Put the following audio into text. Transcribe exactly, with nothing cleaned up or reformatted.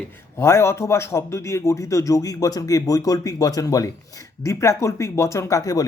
হয় অথবা শব্দ দিয়ে গঠিত যৌগিক বচনকে বৈকল্পিক বচন বলে। দ্বিপ্রাকল্পিক বচন কাকে বলে?